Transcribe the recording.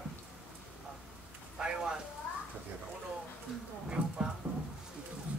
台湾，